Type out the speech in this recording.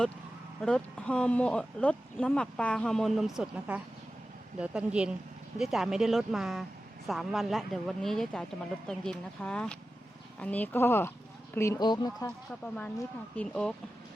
รดฮอร์โมนรดน้ำหมักปลาฮอร์โมนนมสดนะคะ เดี๋ยวตอนเย็นยายจ๋าไม่ได้รดมา3 วันแล้วเดี๋ยววันนี้ยายจ๋าจะมารดตอนเย็นนะคะ อันนี้ก็ green oak นะคะ ก็ประมาณนี้ค่ะ green oak.